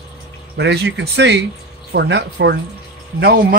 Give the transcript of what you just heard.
But as you can see, for no